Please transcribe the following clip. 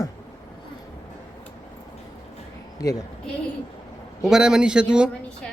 घे का. उभं राह मनीषा तू. मनीषा.